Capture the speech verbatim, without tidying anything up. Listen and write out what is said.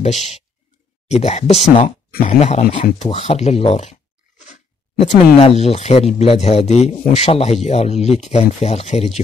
باش إذا حبسنا معناه رانا حنتوخر للور. نتمنى الخير للبلاد هذه، وإن شاء الله اللي كان فيها الخير يجي.